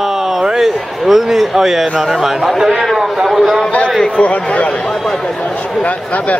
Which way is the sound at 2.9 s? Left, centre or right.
Centre.